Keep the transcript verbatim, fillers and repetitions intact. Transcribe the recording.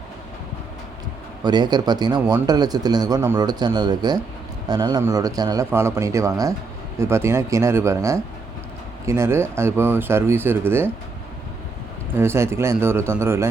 ஒரு ஏக்கர் பார்த்திங்கன்னா ஒன்றரை லட்சத்துலேருந்து கூட நம்மளோட சேனல் இருக்குது. அதனால் நம்மளோட சேனலை ஃபாலோ பண்ணிகிட்டே வாங்க. இது பார்த்திங்கன்னா கிணறு பாருங்கள், கிணறு, அது போக சர்வீஸும் இருக்குது. விவசாயத்துக்கெலாம் எந்த ஒரு தொந்தரவும் இல்லை.